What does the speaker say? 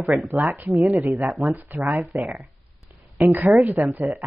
Vibrant Black community that once thrived there. Encourage them to